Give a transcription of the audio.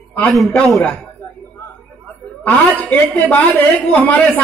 आज उल्टा हो रहा है। आज एक के बाद एक वो हमारे।